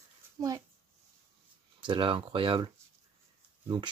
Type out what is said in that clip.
Ouais. Celle-là, incroyable. Donc.